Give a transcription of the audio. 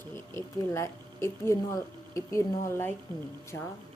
If you know like me, cha.